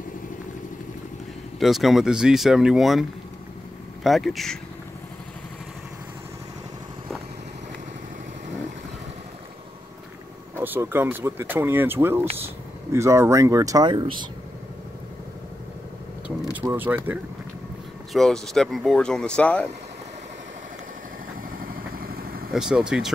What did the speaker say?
Does come with the Z71 package. Also comes with the 20-inch wheels. These are Wrangler tires. 20-inch wheels right there. As well as the stepping boards on the side. SLT.